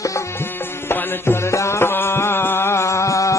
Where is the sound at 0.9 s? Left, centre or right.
Left.